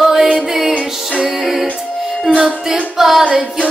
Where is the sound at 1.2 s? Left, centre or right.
Centre.